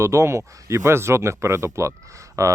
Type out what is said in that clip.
Додому і без жодних передоплат.